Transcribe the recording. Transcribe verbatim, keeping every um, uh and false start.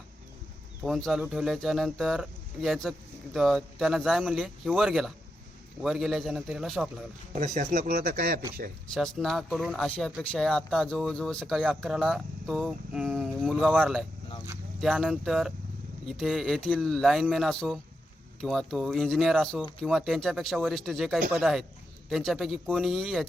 Phone चालू ठेवल्याच्या नंतर याचं त- त्यांना जाय म्हणले, हे वर गेला. वर गेल्याच्या नंतर याला शॉक लागला. मला शासनाकडून आता काय अपेक्षा आहे? शासनाकडून अशी अपेक्षा आहे, आता जवळजवळ सकाळी अकराला तो म, मुलगा वारला आहे. त्यानंतर इथे येथील लाईनमॅन असो किंवा तो इंजिनियर असो किंवा त्यांच्यापेक्षा वरिष्ठ जे काही पद आहेत, त्यांच्यापैकी कोणीही.